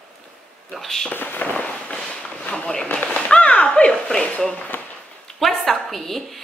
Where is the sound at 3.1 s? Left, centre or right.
Left.